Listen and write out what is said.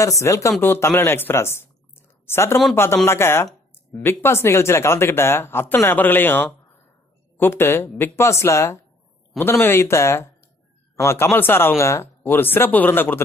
Welcome to Tamilan Express. சற்று முன் பார்த்தோம்னாக்க பிக் பாஸ் நிகழ்ச்சியில் கலந்துக்கிட்ட அத்தனை நபர்களையும் கூப்பிட்டு பிக் பாஸ்ல முதன்மை வகித்த நம்ம கமல் சார் அவங்க ஒரு சிறப்பு விருந்தை கொடுத்து.